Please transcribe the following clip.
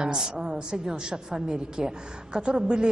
Соединенных Штатов Америки, которые были.